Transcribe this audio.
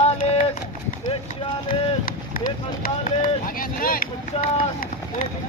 40, 146, 148, 150, 1।